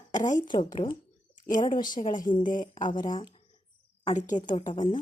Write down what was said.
ರೈತರೊಬ್ಬರು 2 ವರ್ಷಗಳ ಹಿಂದೆ ಅವರ ಅಡಿಕೆ ತೋಟವನ್ನು.